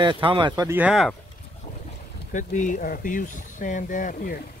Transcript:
Thomas, what do you have? Could be a huge sand dab here.